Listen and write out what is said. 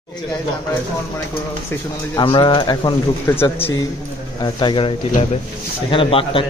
আমরা এখন ঢুকতে চাচ্ছি টাইগার IT ল্যাবে। এখানে বাঘটা।